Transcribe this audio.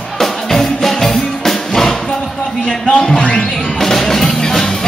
I knew that I knew one cup of coffee and nobody made.